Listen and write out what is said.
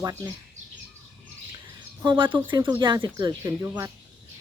วัดเนี่ย เพราะว่าทุกสิ่งทุกอย่างที่เกิดขึ้นอยู่วัด